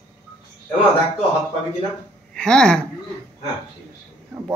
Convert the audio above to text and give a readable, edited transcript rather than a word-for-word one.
এবার দেখ তো হাত পাবি কিনা। হ্যাঁ হ্যাঁ। হ্যাঁ, ঠিক আছে।